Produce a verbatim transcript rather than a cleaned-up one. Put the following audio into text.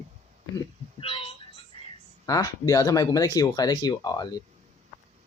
ฮะเดี๋ยวทำไมกูไม่ได้ kill ใครได้ kill อ๋ออลิส